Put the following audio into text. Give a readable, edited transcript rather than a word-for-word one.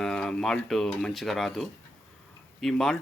Malt మంచిగా రాదు. ఈ మాల్ట్.